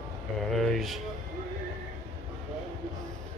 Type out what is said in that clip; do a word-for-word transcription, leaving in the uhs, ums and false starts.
There it is.